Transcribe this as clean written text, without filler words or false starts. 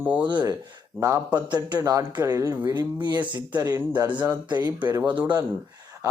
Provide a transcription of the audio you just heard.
போது 48 நாட்களில் விரும்பிய சித்தரின் தரிசனத்தை பெறுவதுடன்.